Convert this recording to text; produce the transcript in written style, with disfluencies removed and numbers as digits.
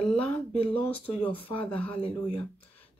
The land belongs to your father. Hallelujah.